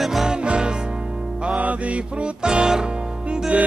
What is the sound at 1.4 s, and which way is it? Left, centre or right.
Music, right.